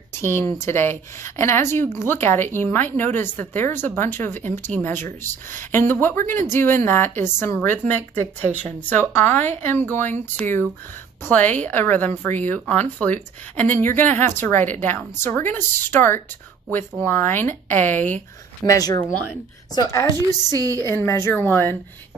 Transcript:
13 today. And as you look at it, you might notice that there's a bunch of empty measures. And what we're going to do in that is some rhythmic dictation. So I am going to play a rhythm for you on flute, and then you're going to have to write it down. So we're going to start with line A, measure one. So as you see in measure one,